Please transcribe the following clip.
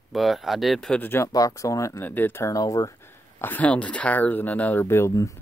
But I did put a jump box on it and it did turn over. I found the tires in another building.